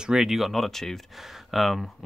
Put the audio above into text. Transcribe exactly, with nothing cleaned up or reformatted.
Red, you got not achieved. Um,